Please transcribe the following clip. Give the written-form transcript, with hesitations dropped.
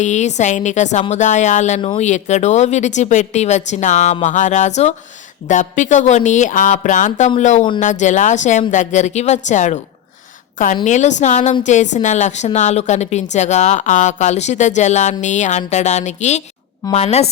సైనిక సముదాయాలను ఎక్కడో విడిచిపెట్టి వచ్చిన ఆ మహారాజు దప్పికగొని ఆ ప్రాంతంలో ఉన్న జలాశయం దగ్గరికి వచ్చాడు. కన్యలు స్నానం చేసిన లక్షణాలు కనిపించగా ఆ కలుషిత జలాన్ని అంటడానికి.